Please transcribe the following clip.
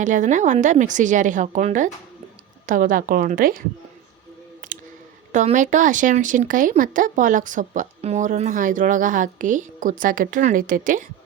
ಅದನ್ನು ಒಂದು ಮಿಕ್ಸಿ ಜಾರಿಗೆ ಹಾಕ್ಕೊಂಡು ತೆಗೆದು ಹಾಕೊಳ್ಳೋಣ್ರಿ. ಟೊಮೆಟೊ, ಹಸಿಮೆಣ್ಸಿನ್ಕಾಯಿ ಮತ್ತು ಪಾಲಕ್ ಸೊಪ್ಪು ಮೂರನ್ನು ಇದ್ರೊಳಗೆ ಹಾಕಿ ಕುದ್ಸಾಕಿಟ್ರೆ ನಡಿತೈತಿ.